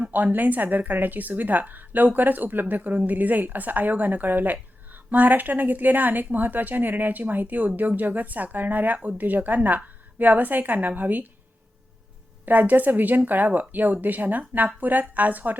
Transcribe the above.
Online सादर करण्याची सुविधा लवकरच उपलब्ध करून दिली जाईल, असं आयोगानं कळवलंय. महाराष्ट्रानं घेतलेल्या अनेक महत्त्वाच्या निर्णयाची माहिती उद्योग जगत साकारणाऱ्या उद्योजकांना, व्यावसायिकांना व्हावी, राज्याचं व्हिजन कळावं या उद्देशानं नागपुरात आज हॉटेल.